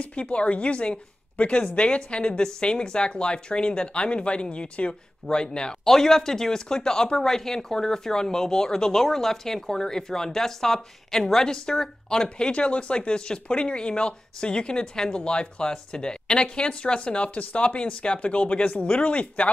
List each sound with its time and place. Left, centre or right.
0.0 s speech: left
5.9 s speech: centre; by 19.5 s left